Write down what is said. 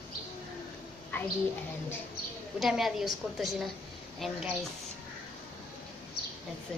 ID, and ওটা আমি আর use করতেছি না। And guys, that's.